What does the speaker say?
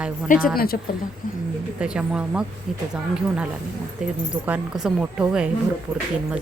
होणार. ह्याच्यात ना चप्पल दाखव. त्याच्यामुळं मग इथं जाऊन घेऊन आला मी. मग ते दुकान कसं मोठं आहे भरपूर, तीन.